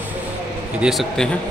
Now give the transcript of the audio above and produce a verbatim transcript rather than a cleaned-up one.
ये देख सकते हैं।